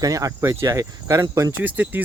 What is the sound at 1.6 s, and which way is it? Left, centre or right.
Speech, right.